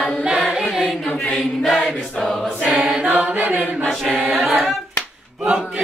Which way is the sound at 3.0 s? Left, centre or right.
Right.